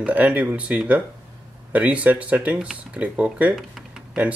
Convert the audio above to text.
In the end you will see the reset settings. Click OK and